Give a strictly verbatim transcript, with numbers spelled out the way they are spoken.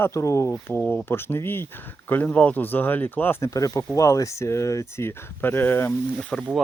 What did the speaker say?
По поршневій. Колінвал тут взагалі класний, перепакувались е, ці, перефарбували.